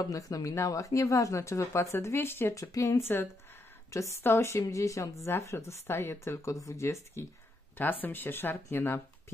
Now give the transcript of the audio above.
Drobnych nominałach, nieważne czy wypłacę 200, czy 500, czy 180, zawsze dostaję tylko dwudziestki. Czasem się szarpnie na